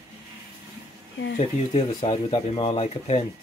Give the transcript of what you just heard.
Yeah. So if you use the other side, would that be more like a paint?